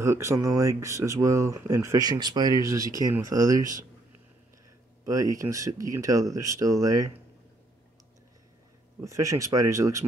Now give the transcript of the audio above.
Hooks on the legs as well in fishing spiders as you can with others, but you can tell that they're still there. With fishing spiders, it looks